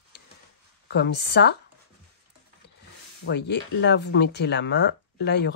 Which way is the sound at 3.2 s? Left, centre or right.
Left.